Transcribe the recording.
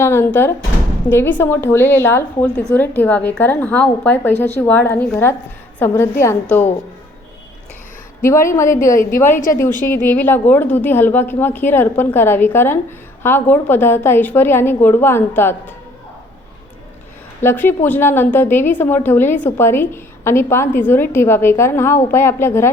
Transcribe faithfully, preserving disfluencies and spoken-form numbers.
नंतर देवीसमोर ठेवलेले लाल फूल तिजोरीत ठेवावे, कारण हा उपाय पैशाची वाढ आणि घरात समृद्धी आणतो. दिवाळीमध्ये दि दिवाळीच्या दिवशी देवीला गोड दुधी हलवा किंवा खीर अर्पण करावी, कारण हा गोड पदार्थ ऐश्वर आणि गोडवा आणतात. लक्ष्मीपूजनानंतर देवीसमोर ठेवलेली सुपारी आणि पान तिजोरीत ठेवावे, कारण हा उपाय आपल्या घरात.